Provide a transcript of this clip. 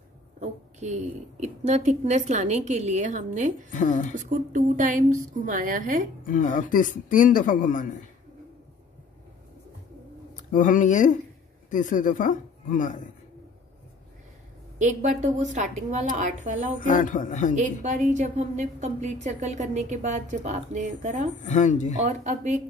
Okay, इतना thickness लाने के लिए हमने उसको 2 टाइम्स घुमाया है। हाँ, अब 3 दफा घुमाना है। वो हमने ये तीसरी दफा घुमा रहे हैं। एक बार तो वो स्टार्टिंग वाला 8 वाला हो गया, 8 वाला, हाँ जी। एक बार ही जब हमने कंप्लीट सर्कल करने के बाद जब आपने करा, हाँ जी, और अब एक।